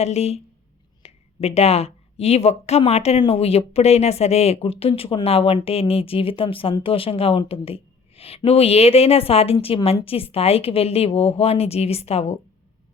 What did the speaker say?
తల్లి. బిడ్డ, ఈ ఒక్క మాటను నువ్వు ఎప్పుడైనా సరే గుర్తుంచుకున్నావు అంటే నీ జీవితం సంతోషంగా ఉంటుంది. నువ్వు ఏదైనా సాధించి మంచి స్థాయికి వెళ్ళి ఓహో అని జీవిస్తావు.